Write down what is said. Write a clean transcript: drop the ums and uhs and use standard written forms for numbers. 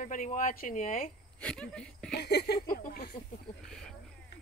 Everybody watching you, eh?